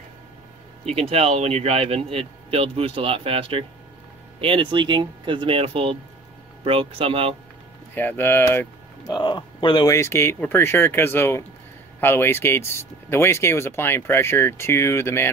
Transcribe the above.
You can tell when you're driving, it builds boost a lot faster. And it's leaking because the manifold broke somehow. Yeah, where the wastegate, we're pretty sure because of how the wastegate was applying pressure to the